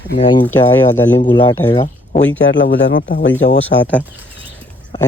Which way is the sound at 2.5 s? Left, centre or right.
Left.